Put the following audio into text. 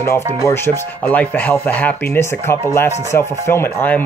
Often worships a life of health, of happiness, a couple laughs and self-fulfillment. I am